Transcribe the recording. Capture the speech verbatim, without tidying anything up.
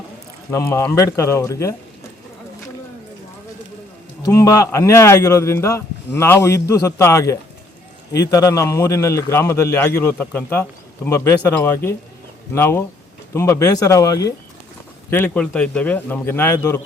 ನಮ್ಮ ಅಂಬೇಡ್ಕರ್ ಅವರಿಗೆ ತುಂಬ ಅನ್ಯಾಯ ಆಗಿರೋದ್ರಿಂದ ನಾವು ಇದ್ದು ಸತ್ತ ಹಾಗೆ ಈ ಥರ ನಮ್ಮೂರಿನಲ್ಲಿ ಗ್ರಾಮದಲ್ಲಿ ಆಗಿರತಕ್ಕಂಥ ತುಂಬ ಬೇಸರವಾಗಿ ನಾವು ತುಂಬ ಬೇಸರವಾಗಿ ಕೇಳಿಕೊಳ್ತಾ ಇದ್ದೇವೆ. ನಮಗೆ ನ್ಯಾಯ ದೊರಕು.